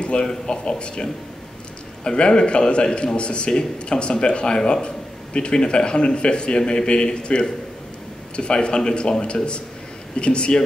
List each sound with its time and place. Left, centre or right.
0.0 s a sound: left
0.5 s a man's voice: left
2.0 s a man's voice: left